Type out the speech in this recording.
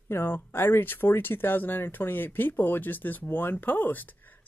I reached 42,928 people with just this one post.